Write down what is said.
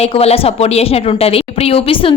Like వల్ల support చేసినట్టు ఉంటది. ఇప్పుడు చూపిస్తుంది.